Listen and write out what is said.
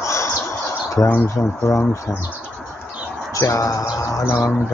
대암산, 불암산 쫙 나갑니다.